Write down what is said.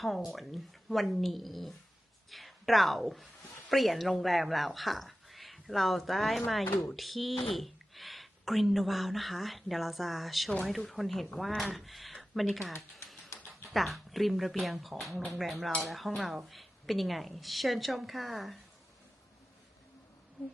หอนวันนี้ เราเปลี่ยนโรงแรมแล้วค่ะ เราได้มาอยู่ที่ Grindelwald นะคะ เดี๋ยวเราจะโชว์ให้ทุกคนเห็นว่า บรรยากาศ จากริมระเบียงของโรงแรมเราและห้องเราเป็นยังไง เชิญชมค่ะ